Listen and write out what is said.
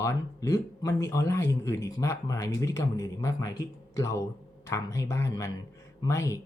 หรือมันมีออร่าอย่างอื่นอีกมากมาย มีพฤติกรรมอื่นๆอีกมากมายที่เราทำให้บ้านมันไม่